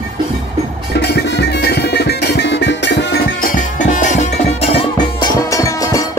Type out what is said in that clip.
(no speech)